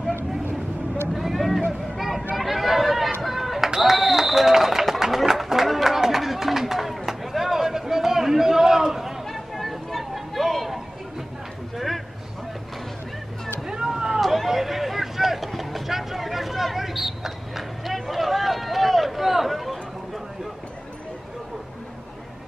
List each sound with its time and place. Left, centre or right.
1.1 s vehicle: centre
1.7 s a sound: centre
3.2 s run: centre
9.3 s chatter: centre
11.7 s a sound: centre
13.7 s vehicle: centre
14.2 s vehicle: centre